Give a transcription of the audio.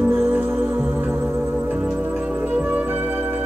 (no speech)